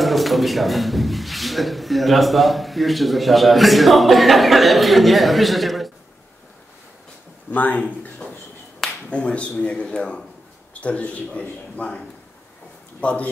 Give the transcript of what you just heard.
Pomyślane. Justa? Już cię zapiszę. Siadaj. Lepiej nie. Zapiszę cię. Mind. Umysł niego działa. 45. Mind. Body.